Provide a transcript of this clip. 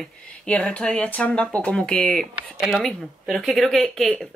Y el resto de días chándal, pues como que es lo mismo. Pero es que creo que